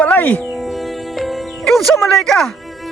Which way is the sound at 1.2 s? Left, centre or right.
Centre.